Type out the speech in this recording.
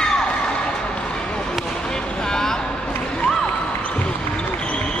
แต่ก็มันโลกไปลงมันก็จะได้ตังค์ต่อลูกหนีลูกหนี